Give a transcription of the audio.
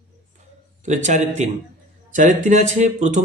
তাহলে 4-এর 3, 4-এর 3 আছে প্রথম।